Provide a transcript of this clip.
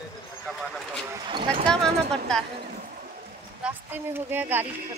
धक्का मारना पड़ रहा है। धक्का मारना पड़ता है। रास्ते में हो गया गाड़ी।